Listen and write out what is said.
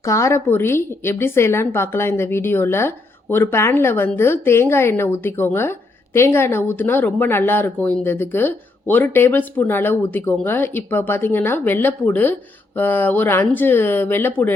காரப்பொரி எப்படி செய்யலான்னு பார்க்கலாம் இந்த வீடியோவில். ஒரு பேனில் வந்து தேங்காய் எண்ணெய் ஊற்றிக்கோங்க. தேங்காய் எண்ணெய் ஊற்றினா ரொம்ப நல்லாயிருக்கும். இந்த இதுக்கு 1 டேபிள் ஸ்பூன் அளவு ஊற்றிக்கோங்க. இப்போ பார்த்தீங்கன்னா வெள்ளைப்பூடு ஒரு 5 வெள்ளைப்பூடு.